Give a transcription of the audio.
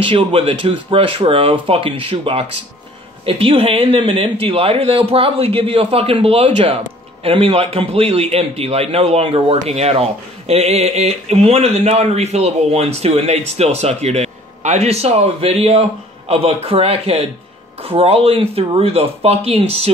Shield with a toothbrush for a fucking shoebox. If you hand them an empty lighter, they'll probably give you a fucking blowjob. And I mean, like, completely empty, like, no longer working at all. One of the non-refillable ones, too, and they'd still suck your dick. I just saw a video of a crackhead crawling through the fucking sewer.